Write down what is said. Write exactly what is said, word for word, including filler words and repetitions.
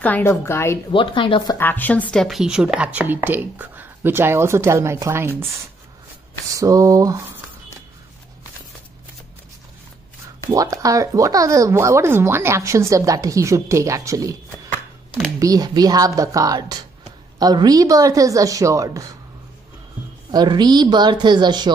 Kind of guide, what kind of action step he should actually take, which I also tell my clients. So what are, what are the, what is one action step that he should take actually? We, we have the card. A rebirth is assured. A rebirth is assured.